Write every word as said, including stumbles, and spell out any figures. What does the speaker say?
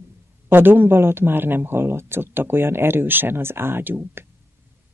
A domb alatt már nem hallatszottak olyan erősen az ágyúk.